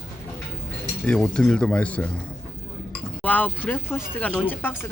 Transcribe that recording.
이 오트밀도 맛있어요. Wow, breakfast가 lunch box.